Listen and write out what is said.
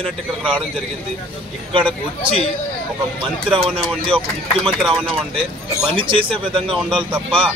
ఇక్కడికి రావడం జరిగింది. ఇక్కడికి వచ్చి ఒక మంత్రి అవనివ్వండి, ఒక ముఖ్యమంత్రి అవనివ్వండి, పని చేసే విధంగా ఉండాలి తప్ప.